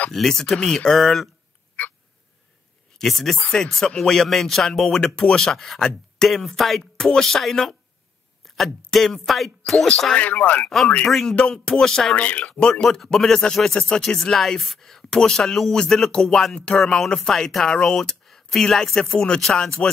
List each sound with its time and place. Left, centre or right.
0.1 s speech: centre
3.0 s speech: centre
3.3 s speech: centre
5.1 s speech: centre
10.1 s speech: left
10.6 s speech: centre
12.2 s speech: left
12.8 s speech: centre